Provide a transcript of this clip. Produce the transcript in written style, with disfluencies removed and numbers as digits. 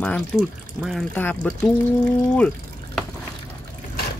Mantul, mantap betul.